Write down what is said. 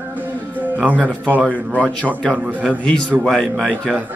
And I'm going to follow and ride shotgun with him. He's the way maker.